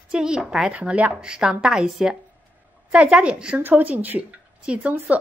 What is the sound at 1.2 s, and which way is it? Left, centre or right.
Speech, centre.